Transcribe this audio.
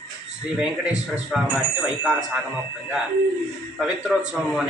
శ్రీ వెంకటేశ్వర స్వామి వారికి వైఖానసాగమోక్తంగా పవిత్రోత్సవం.